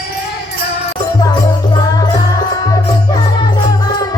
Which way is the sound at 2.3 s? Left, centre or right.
Centre.